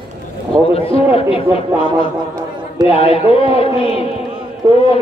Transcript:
खूबसूरत इस वक्त आमद दे रहा है। 2 और 3, 2।